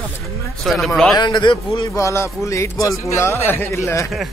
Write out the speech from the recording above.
So இந்த நம்ம விளையாண்டது pool Bala, pool 8 பால் பூலா இல்ல.